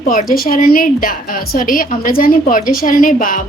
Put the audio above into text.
পর্যায় সারণীর আমরা জানি পর্যায় সারণীর বাম।